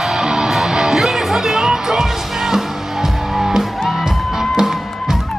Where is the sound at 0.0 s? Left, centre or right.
Centre.